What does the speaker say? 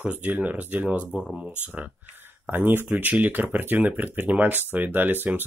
раздельного сбора мусора. Они включили корпоративное предпринимательство и дали своим.